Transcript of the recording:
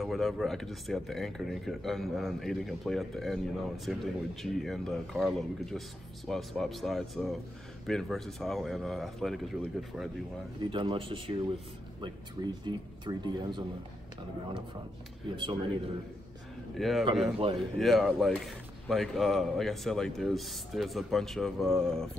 Or whatever, I could just stay at the anchor and then Aiden can play at the end, you know. And same thing with G and Carlo, we could just swap sides. So being versatile and athletic is really good for our D line. Have you done much this year with like three DNs on the ground up front? You have so many that are probably play. Yeah, like I said, like there's a bunch of